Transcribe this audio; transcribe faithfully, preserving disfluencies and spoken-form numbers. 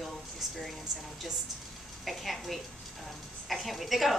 Experience, and I just, I can't wait. Um, I can't wait. They got a